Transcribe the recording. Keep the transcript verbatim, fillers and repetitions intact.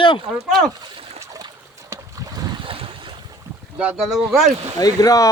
Ano pa? Dadalawa guys. Ay, grabe.